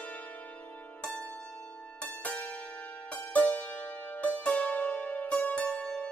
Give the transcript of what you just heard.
(no speech)